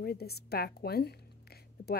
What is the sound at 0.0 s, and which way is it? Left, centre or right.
A woman's voice, left.